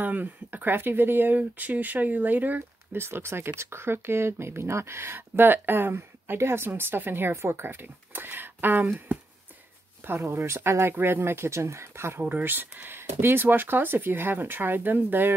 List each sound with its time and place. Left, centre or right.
0.0 s speech: right
10.0 s speech: right
12.2 s speech: right